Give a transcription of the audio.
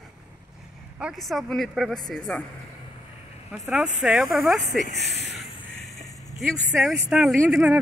Olha que sol bonito pra vocês, ó. Mostrar o céu pra vocês. Que o céu está lindo e maravilhoso.